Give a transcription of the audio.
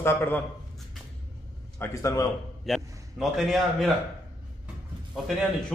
Está, perdón. Aquí está el nuevo. Ya. No tenía, mira. No tenía ni.